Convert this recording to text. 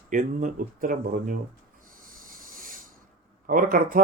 എന്ന് ഉത്തരം പറഞ്ഞു. അവർ.